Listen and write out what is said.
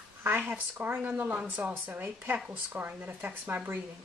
I have scarring on the lungs also, apical scarring that affects my breathing.